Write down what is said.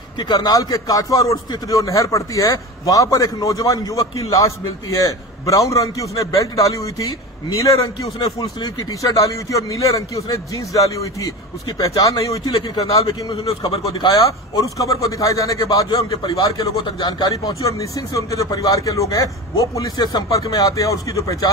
कि करनाल के काचवा रोड स्थित जो नहर पड़ती है वहां पर एक नौजवान युवक की लाश मिलती है। ब्राउन रंग की उसने बेल्ट डाली हुई थी, नीले रंग की उसने फुल स्लीव की टी शर्ट डाली हुई थी और नीले रंग की उसने जींस डाली हुई थी। उसकी पहचान नहीं हुई थी, लेकिन करनाल ब्रेकिंग न्यूज ने उस खबर को दिखाया और उस खबर को दिखाए जाने के बाद जो है उनके परिवार के लोगों तक जानकारी पहुंची और निसिंग से उनके जो परिवार के लोग हैं वो पुलिस से संपर्क में आते हैं और उसकी जो पहचान।